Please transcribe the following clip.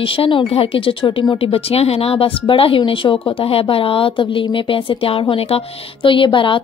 और घर की जो छोटी मोटी बच्चियां हैं ना, बस बड़ा ही उन्हें शौक होता है बारात वलीमे पे ऐसे तैयार होने का। तो ये बारात।